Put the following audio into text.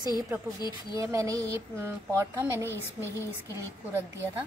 से ही प्रोपोगेट की है मैंने। ये पॉट था, मैंने इसमें ही इसकी लीफ को रख दिया था।